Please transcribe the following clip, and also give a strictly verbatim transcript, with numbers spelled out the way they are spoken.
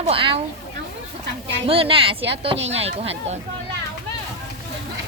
บ่เอา ตั้งใจ มือหน้าสิเอาตัวใหญ่ๆกูหันก่อน.